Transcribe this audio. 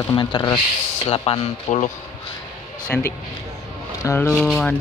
1 meter 80 cm. Lalu ada.